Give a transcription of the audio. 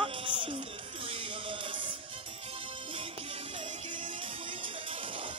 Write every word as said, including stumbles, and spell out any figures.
Roxy.